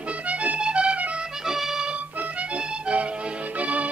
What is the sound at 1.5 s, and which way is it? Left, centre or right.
Music, centre.